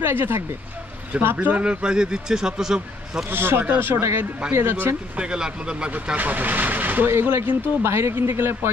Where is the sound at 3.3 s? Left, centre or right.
Right.